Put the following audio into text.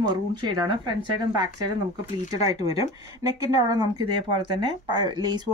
Maroon ഷെയ്ഡാണ്. Front സൈഡും back സൈഡും നമുക്ക് പ്ലീറ്റഡ് ആയിട്ട് വരും. നെക്കിന്റെ അവിടെ നമുക്ക് ഇതേപോലെ തന്നെ ലേസ്.